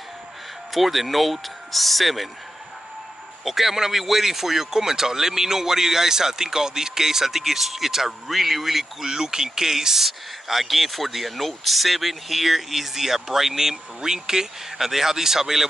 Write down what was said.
For the Note 7. Okay, I'm gonna be waiting for your comments. Let me know what you guys think of this case. I think it's a really, really good looking case. Again, for the Note 7, here is the brand name Ringke, and they have this available.